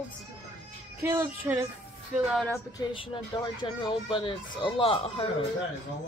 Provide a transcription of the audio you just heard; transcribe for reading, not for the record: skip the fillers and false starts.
Caleb's trying to fill out an application at Dollar General, but it's a lot harder.